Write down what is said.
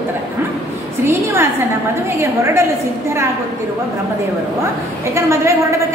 ಶ್ರೀನಿವಾಸನ ಮದುವೆಗೆ ಹೊರಡಲು ಸಿದ್ಧರಾಗುತ್ತಿರುವ ಬ್ರಹ್ಮದೇವರು, ಯಾಕಂದ್ರೆ ಮದುವೆಗೆ ಹೊರಡಬೇಕು.